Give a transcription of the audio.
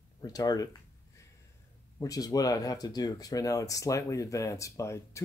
Retard it, which is what I'd have to do, because right now it's slightly advanced by 2